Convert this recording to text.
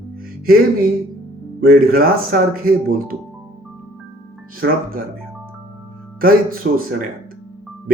हे मी वेडघळासारखे बोलतो. श्रम करण्यात, कैद सोसण्यात.